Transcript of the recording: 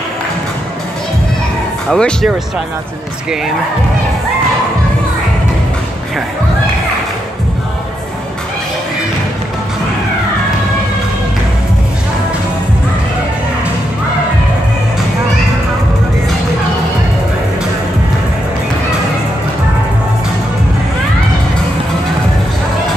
I wish there was timeouts in this game.